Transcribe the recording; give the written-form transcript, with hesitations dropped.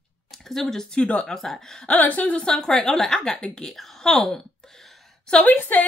Because it was just too dark outside. I was like, as soon as the sun cracked, I was like, I got to get home. So we sat